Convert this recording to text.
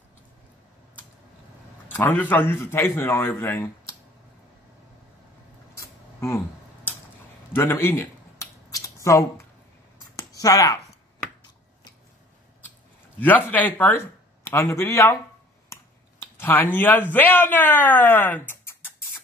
I'm just so used to tasting it on everything. Then I'm eating it. So, shout out. Yesterday first on the video, Tanya Zellner.